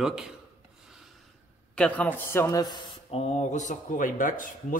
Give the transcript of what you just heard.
Bloc. 4 amortisseurs neufs en ressort court Eibach. Moi,